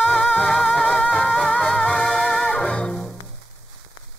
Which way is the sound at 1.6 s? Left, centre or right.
Centre.